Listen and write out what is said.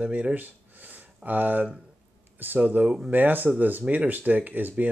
Centimeters. So the mass of this meter stick is being